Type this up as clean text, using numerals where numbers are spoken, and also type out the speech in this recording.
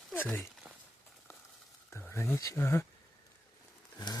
Цей. Тоже нічого. Так.